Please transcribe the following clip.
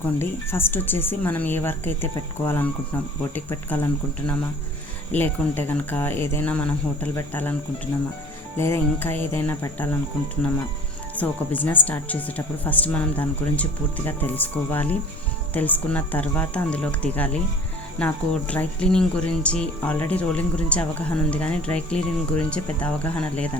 First వచ్చేసి మనం ఏ work అయితే పెట్టుకోవాలనుకుంటున్నాం, బొటిక్ పెట్టుకోవాలనుకుంటున్నామా, లేకుంటే కనుక ఏదైనా మనం హోటల్ పెట్టాలనుకుంటున్నామా, లేదా ఇంకా ఏదైనా పెట్టాలనుకుంటున్నామా. సో ఒక బిజినెస్ స్టార్ట్ చేసేటప్పుడు ఫస్ట్ మనం దాని గురించి పూర్తిగా తెలుసుకోవాలి. తెలుసుకున్న తర్వాత అందులోకి దిగాలి. నాకు డ్రై క్లీనింగ్ గురించి ఆల్రెడీ రోలింగ్ గురించి అవగాహన ఉంది, కానీ డ్రై క్లీనింగ్ గురించి పెద్ద అవగాహన లేదన్నమాట.